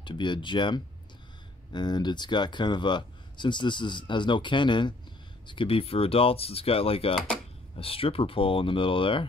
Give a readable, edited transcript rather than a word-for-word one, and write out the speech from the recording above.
To be a gem. And it's got kind of a, since this has no cannon, this could be for adults. It's got like a stripper pole in the middle there.